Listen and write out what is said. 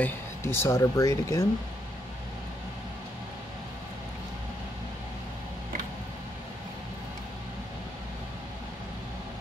Desolder braid again.